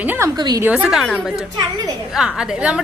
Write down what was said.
കഴിഞ്ഞാൽ നമുക്ക് വീഡിയോസ് കാണാൻ പറ്റും. ചാനൽ വരും. ആ, അതെ, നമ്മുടെ.